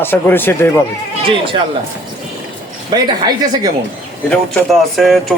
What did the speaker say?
আশা করি সেটাই পাবে। জি ইনশাআল্লাহ। ভাই এটা হাইট আছে কেমন? এটা উচ্চতা আছে।